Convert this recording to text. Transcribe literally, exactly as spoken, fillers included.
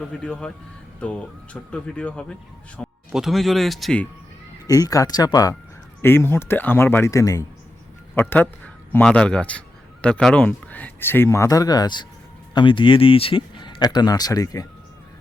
Video হয়, তো ছোট্ট ভিডিও হবে। প্রথমেই চলে এসেছি, এই কাঠচাপা এই মুহূর্তে আমার বাড়িতে নেই, অর্থাৎ মাদার গাছ। তার কারণ সেই মাদার গাছ আমি দিয়ে দিয়েছি একটা নার্সারিকে।